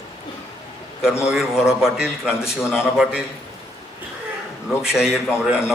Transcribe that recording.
Karmaveer Bhaurao Patil, Krantisinh Nana Patil, Lokshaheer comrade Anna.